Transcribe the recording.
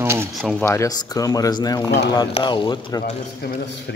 São várias câmaras, né? Uma do lado da outra. Várias câmeras.